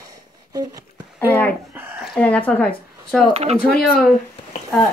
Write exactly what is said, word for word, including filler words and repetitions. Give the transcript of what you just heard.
And, and then that's all the cards. So Antonio. Uh,